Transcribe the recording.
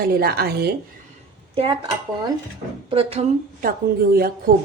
झालेला आहे. त्यात आपण प्रथम टाकून घेऊया खोबरं.